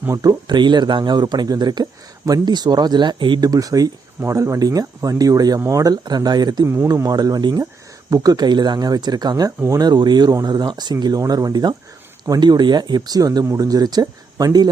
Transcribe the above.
மற்றும் ட்ரெய்லர் தாங்க விற்பனைக்கு வந்திருக்கு. வண்டி ஸ்வராஜில் 855 மாடல் வண்டிங்க. வண்டியுடைய மாடல் 2003 மாடல் வண்டிங்க. புக்கு கையில் தாங்க வச்சுருக்காங்க. ஓனர் ஒரே ஒரு ஓனர் தான், சிங்கிள் ஓனர் வண்டி தான். வண்டியுடைய எப்சி வந்து முடிஞ்சிருச்சு. வண்டியில்.